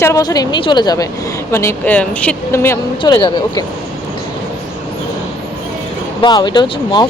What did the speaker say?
4 বছর এমনিই চলে যাবে, মানে শীত চলে যাবে। ওকে, ওয়াও, এটা হচ্ছে মভ।